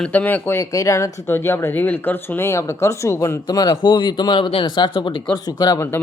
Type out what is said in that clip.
તમે કોઈ કર્યા નથી તો હજી આપણે રિવીલ કરશું નહીં. આપણે કરશું, પણ તમારા 100 વ્યૂ તમારા બધાને સાથ સપોર્ટ કરશું ખરા, પણ તમે.